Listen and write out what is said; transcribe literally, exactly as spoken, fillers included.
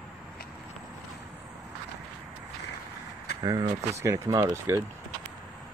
I don't know if this is gonna come out as good.